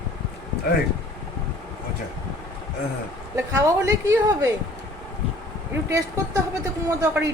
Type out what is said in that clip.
এই আচ্ছা। তাহলে খাওয়া হলে কি হবে, একটু টেস্ট করতে হবে তো কুমড়ো তরকারি।